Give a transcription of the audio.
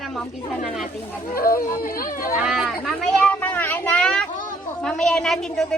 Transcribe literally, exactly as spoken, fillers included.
Maumpisa na natin gagawin. Ah, mamaya mga anak, mamaya natin tutuloy.